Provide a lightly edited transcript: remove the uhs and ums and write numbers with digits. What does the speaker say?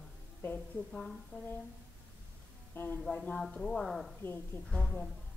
Vape coupon for them. And right now, through our PAT program,